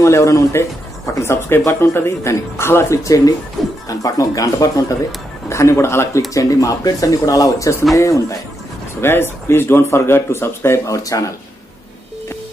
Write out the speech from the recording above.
వాళ్ళు ఎవరైనా ఉంటే పక్కన సబ్స్క్రైబ్ బటన్ ఉంటుంది, దాన్ని అలా క్లిక్ చేయండి. దాని పక్కన ఒక గంట బటన్ ఉంటుంది, దాన్ని కూడా అలా క్లిక్ చేయండి. మా అప్డేట్స్ అన్ని కూడా అలా వచ్చేస్తూనే ఉంటాయి. So guys, please don't forget to subscribe our channel.